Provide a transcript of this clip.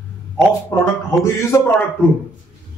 Of product, how do you use the product rule?